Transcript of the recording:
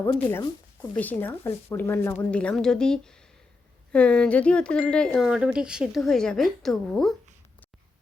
লবণ দিলাম, খুব বেশি না, অল্প পরিমাণ লবণ দিলাম। যদিও তেঁতুলটা অটোমেটিক সিদ্ধ হয়ে যাবে, তবুও।